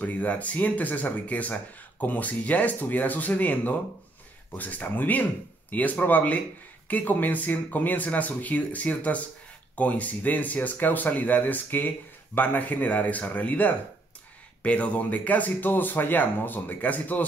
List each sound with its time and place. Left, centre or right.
0.0 s speech: left